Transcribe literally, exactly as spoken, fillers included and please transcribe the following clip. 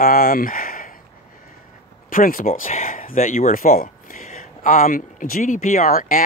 um, principles that you were to follow. Um, G D P R.